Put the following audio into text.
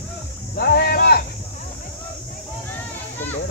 Ra hè này.